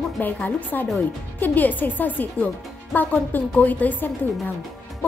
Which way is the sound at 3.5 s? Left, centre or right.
Left.